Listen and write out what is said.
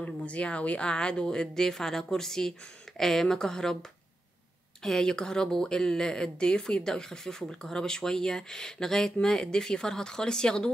المذيعة ويقعدوا الضيف على كرسي مكهرب، يكهربوا الضيف ويبدأوا يخففوا بالكهرباء شوية لغاية ما الضيف يفرهد خالص، ياخدوه.